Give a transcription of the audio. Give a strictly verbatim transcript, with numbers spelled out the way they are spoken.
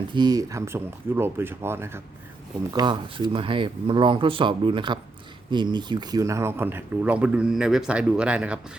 ที่ทำส่งยุโรปโดยเฉพาะนะครับ ผมก็ซื้อมาให้มาลองทดสอบดูนะครับ นี่มี คิว คิว นะ ลอง contact ดู ลองไปดูในเว็บไซต์ดูก็ได้นะครับ